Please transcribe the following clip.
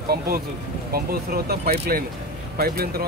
Pump house తర్వాత pipe line, pipe line తర్వాత.